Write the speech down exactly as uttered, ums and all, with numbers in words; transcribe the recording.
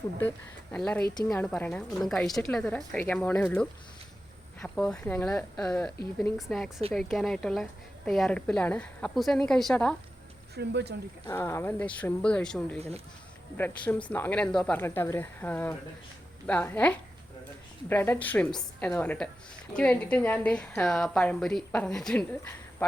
Food നല്ല rating ആണ് പറയണത്. ഒന്നും കഴിച്ചിട്ടില്ല ഇതുവരെ, കഴിക്കാൻ പോണേ ഉള്ളൂ. അപ്പോൾ ഞങ്ങൾ ഈവനിങ് സ്നാക്സ് കഴിക്കാനായിട്ടുള്ള തയ്യാറെടുപ്പിലാണ്. അപ്പൂസ, നീ കഴിച്ചാടാ? ഷ്രിമ്പ് വെച്ചോണ്ടിരിക്കാം. ആ, അവൻ ദേ ഷ്രിമ്പ് കഴിച്ചുകൊണ്ടിരിക്കണം. ബ്രെഡ് ഷ്രിംസ് അങ്ങനെ എന്തോ പറഞ്ഞിട്ട് അവർ, ഏ ബ്രെഡഡ് ഷ്രിംസ് എന്ന് പറഞ്ഞിട്ട്. എനിക്ക് വേണ്ടിയിട്ട് ഞാൻ ദേ ആ, പഴംപൊരി പറഞ്ഞിട്ടുണ്ട്.